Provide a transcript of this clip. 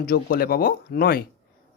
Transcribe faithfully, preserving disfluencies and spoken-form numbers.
যোগ করলে পাবো নয়।